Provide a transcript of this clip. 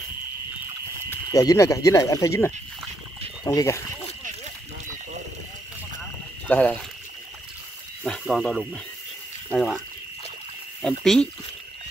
Kìa dính rồi kìa, dính này, em thấy dính này. Trong kia kìa. Đây đây. Này, con to đùng này. Đây các bạn. Em tí.